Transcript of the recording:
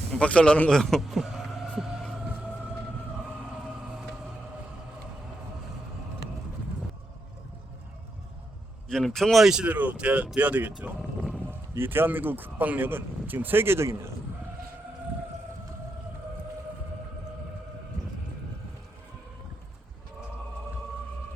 박살 나는 거예요. 이제는 평화의 시대로 돼야 되겠죠. 이 대한민국 국방력은 지금 세계적입니다.